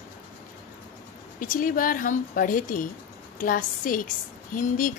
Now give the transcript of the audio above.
पिछली बार हम पढ़े थे क्लास 6 हिंदी।